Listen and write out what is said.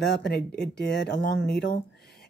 Up, and it did, a long needle.